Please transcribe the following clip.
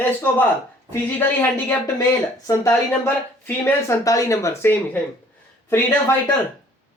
اس توں بعد physically handicapped male 47 number، female 47 number، same same. Freedom fighter.